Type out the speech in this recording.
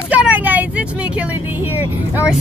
What's going on, guys? It's me, Killer D here, and we're